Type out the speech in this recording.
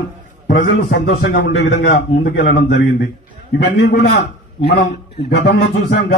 ప్రజలు సంతోషంగా ఉండే విధంగా ముందుకెళ్లడం జరిగింది. ఇవన్నీ కూడా మనం గతంలో చూసాం.